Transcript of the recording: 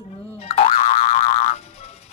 Sini.